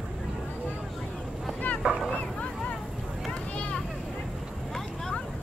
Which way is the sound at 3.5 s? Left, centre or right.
Left.